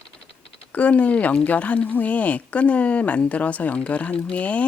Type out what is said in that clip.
끈을 연결한 후에, 끈을 만들어서 연결한 후에.